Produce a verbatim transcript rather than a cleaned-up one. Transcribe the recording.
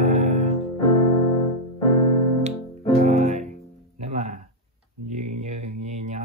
Rồi nếu mà như như như.